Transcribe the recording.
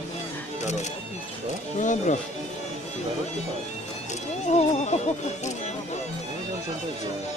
Dobra. Nie wiem, co będzie.